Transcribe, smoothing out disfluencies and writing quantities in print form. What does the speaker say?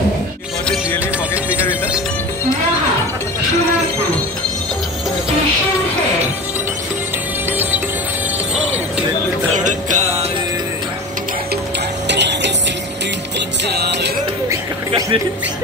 We got this Realme pocket speaker with us.